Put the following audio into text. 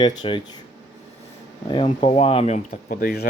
No ją połamią, tak podejrzewam.